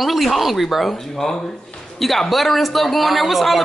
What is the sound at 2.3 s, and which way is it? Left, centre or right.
A man's voice, centre.